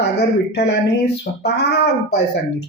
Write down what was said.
सागर विठ्ठलाने स्वतः हा उपाय सांगितला.